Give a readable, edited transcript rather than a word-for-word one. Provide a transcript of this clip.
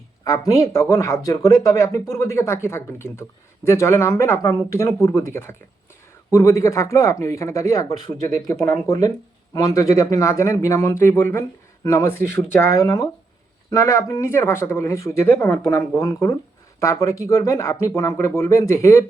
আপনি তখন হাত জোর করে, তবে আপনি পূর্ব দিকে তাকিয়ে থাকবেন, কিন্তু যে জলে নামবেন আপনার মুখটি যেন পূর্ব দিকে থাকে। পূর্ব দিকে থাকলেও আপনি ওইখানে দাঁড়িয়ে একবার সূর্যদেবকে প্রণাম করলেন। মন্ত্র যদি আপনি না জানেন বিনা মন্ত্রেই বলবেন নমঃ শ্রী সূর্যায় নমঃ, নাহলে আপনি নিজের ভাষাতে বলবেন হে সূর্যদেব আমার প্রণাম গ্রহণ করুন। তারপরে কি করবেন, আপনি প্রণাম করে বলবেন যে হে